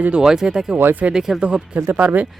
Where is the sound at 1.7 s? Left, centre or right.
Right.